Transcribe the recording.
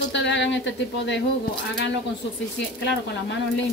Ustedes hagan este tipo de jugo, háganlo con suficiente, claro, con las manos limpias.